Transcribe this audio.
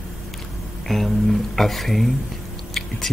And I think it.